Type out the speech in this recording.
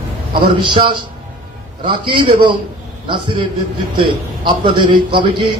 আমার বিশ্বাস রাকিব এবং নাসিরের নেতৃত্বে আপনাদের এই কমিটি।